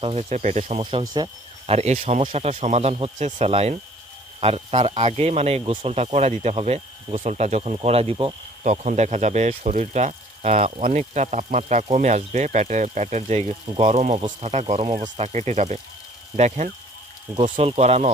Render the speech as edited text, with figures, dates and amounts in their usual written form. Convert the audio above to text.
হয়েছে, পেটের সমস্যা হয়েছে। আর এই সমস্যাটার সমাধান হচ্ছে স্যালাইন। আর তার আগে মানে গোসলটা করা দিতে হবে। গোসলটা যখন করা দিব তখন দেখা যাবে শরীরটা অনেকটা তাপমাত্রা কমে আসবে, পেটের যে গরম অবস্থাটা, গরম অবস্থা কেটে যাবে। দেখেন গোসল করানো।